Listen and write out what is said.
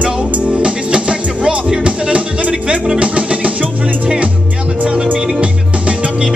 No, it's Detective Roth here to set another living example of incriminating children in tandem. Gallon talent feeding demons Ducky.